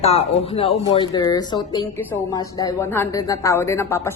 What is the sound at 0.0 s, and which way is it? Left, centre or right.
Speech, centre.